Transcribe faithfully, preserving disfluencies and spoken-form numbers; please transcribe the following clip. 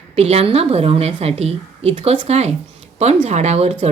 पिल्लांना भरवण्यासाठी इतकंच काय, पण झाडावर चढ.